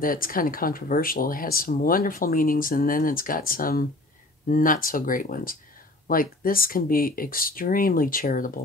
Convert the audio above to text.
That's kind of controversial. It has some wonderful meanings, and then it's got some not so great ones. Like this can be extremely charitable.